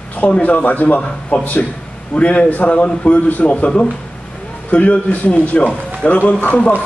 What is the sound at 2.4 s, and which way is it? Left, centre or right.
A man's voice, left.